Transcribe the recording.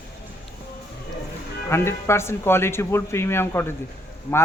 100% qualityful premium quality.